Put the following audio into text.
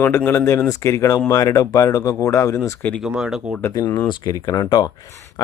അതുകൊണ്ട് നിങ്ങൾ എന്തെങ്കിലും നിസ്കരിക്കണം. ഉമ്മാരുടെ ഉപ്പാരുടെ ഒക്കെ കൂടെ അവർ നിസ്കരിക്കുമ്പോൾ അവരുടെ കൂട്ടത്തിൽ നിന്ന് നിസ്കരിക്കണം കേട്ടോ.